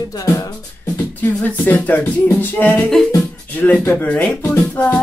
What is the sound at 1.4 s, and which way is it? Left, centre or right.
Speech, left.